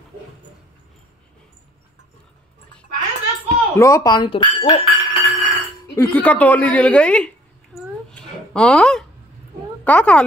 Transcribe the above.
लो पानी तो। ओ इसकी कतौली गिर गई। हाँ का खा।